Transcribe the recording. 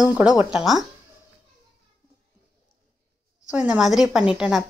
அதுவும் கூட ஒட்டலாம். ஸோ இந்த மாதிரி பண்ணிட்டேன் நான்.